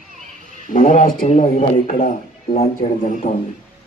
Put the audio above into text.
మన రాష్ట్రంలో ఇవాళ ఇక్కడ లాంచ్ చేయడం జరుగుతూ ఉంది.